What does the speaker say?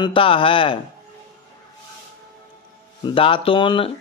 है। दातुन।